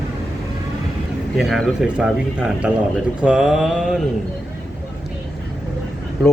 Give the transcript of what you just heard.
นี่ฮะรถไฟฟ้าวิ่งผ่านตลอดเลยทุกคน